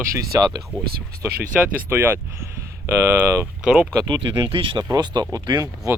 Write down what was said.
160-х. Ось 160 стоять. Коробка тут ідентична, просто один в